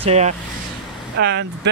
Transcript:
Here. And